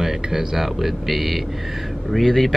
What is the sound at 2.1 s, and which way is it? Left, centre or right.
Speech, centre.